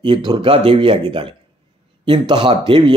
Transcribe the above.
ಈ ದುರ್ಗಾದೇವಿಯಾಗಿದ್ದಾಳೆ. ಇಂತಹ ದೇವಿಯ.